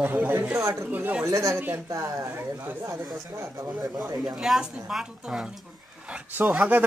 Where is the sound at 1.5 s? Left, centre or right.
Right.